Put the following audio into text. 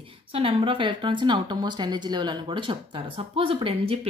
So number of electrons in outermost energy level అని కూడా చెప్తారు. సపోజ్ ఇప్పుడు Mg.